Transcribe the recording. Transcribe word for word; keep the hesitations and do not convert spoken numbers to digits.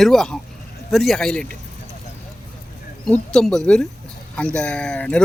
நிர்வாகம் பெரிய ஹைலைட்டு. நூற்றம்பது பேர் அந்த நிர்வாகம்.